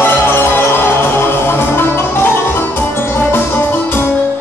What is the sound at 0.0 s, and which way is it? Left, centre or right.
Music, left.